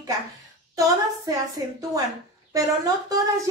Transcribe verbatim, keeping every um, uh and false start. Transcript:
Todas se acentúan, pero no todas.